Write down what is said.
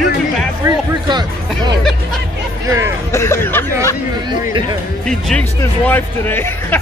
Free cut. Oh. Yeah. He jinxed his wife today.